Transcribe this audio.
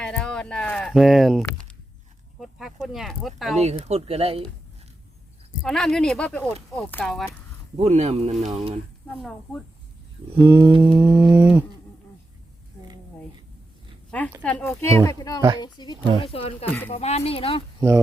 เราอันน่ะ แม่น หดผักหดหญ้าหดเตา อันนี้คือขุดก็ได้ เอาน้ำอยู่นี่บ่ไปโอดโอบเก่าอะ พูดน้ำนั่นน้องมัน น้ำหนองพุด อืม โอ้ยนะสันโอเคไปพี่น้องเลยชีวิตของเราโซนก็สิประมาณนี้เนาะ โด